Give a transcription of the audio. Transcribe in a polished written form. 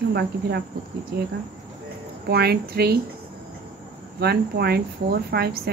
हूँ, बाकी फिर आप खुद कीजिएगा। 0.3, 1.457।